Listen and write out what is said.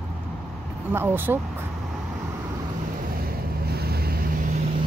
Mausok.